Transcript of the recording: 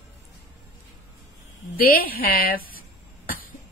They have.